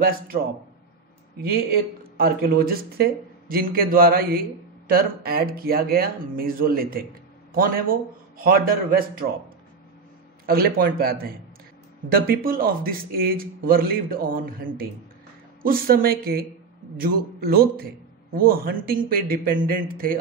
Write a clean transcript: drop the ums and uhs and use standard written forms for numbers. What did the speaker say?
वेस्ट्रॉप, ये एक आर्कियोलॉजिस्ट थे जिनके द्वारा ये टर्म ऐड किया गया मेसोलिथिक। कौन है वो? हॉर्डर वेस्ट्रॉप। अगले पॉइंट पे आते हैं। The people of this age were lived on hunting. उस समय के जो लोग थे वो हंटिंग पे डिपेंडेंट थे।